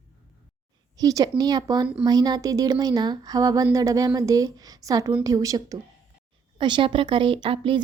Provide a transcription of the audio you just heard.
ही चटणी आपण महिना ते 1.5 महिना हवाबंद डब्यामध्ये साठवून ठेवू शकतो. अशा प्रकारे आपली.